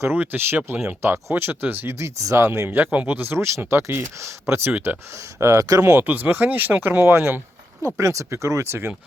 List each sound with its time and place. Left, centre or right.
0.0 s speech: right
2.0 s speech: right
2.6 s speech: right
5.1 s speech: right
6.0 s speech: right